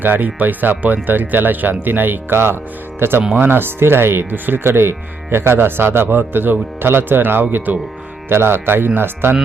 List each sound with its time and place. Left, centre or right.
0.0 s speech: right
3.2 s speech: right
3.5 s speech: right
8.3 s speech: right